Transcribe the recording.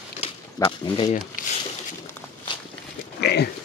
Đập những cái.